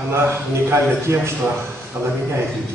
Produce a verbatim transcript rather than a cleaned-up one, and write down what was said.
Она уникальна тем, что она меняет людей.